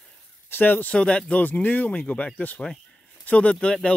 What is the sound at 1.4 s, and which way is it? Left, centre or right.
Speech, left.